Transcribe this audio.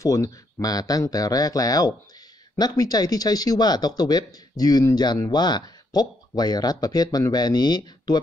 โฟนมาตั้งแต่แรกแล้ว นักวิจัยที่ใช้ชื่อว่าดร.เว็บยืนยันว่าพบไวรัสประเภทมัลแวร์นี้ตัว